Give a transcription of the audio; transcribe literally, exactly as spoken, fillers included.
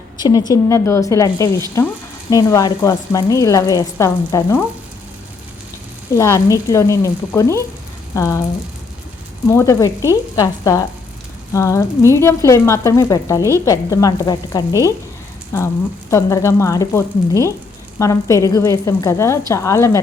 చిన్న చిన్న దోశలు అంటే ఇష్టం. నేను వాడి కోసమని ఇలా వేస్తూ ఉంటాను. ఇలా అన్నిట్లోని నింపుకొని మూత పెట్టి కాస్త మీడియం ఫ్లేమ్ మాత్రమే పెట్టాలి, పెద్ద మంట పెట్టకండి, తొందరగా మాడిపోతుంది. మనం పెరుగు వేసాం కదా, చాలా మె.